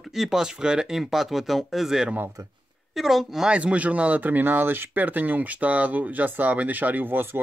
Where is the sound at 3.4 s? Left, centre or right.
Centre.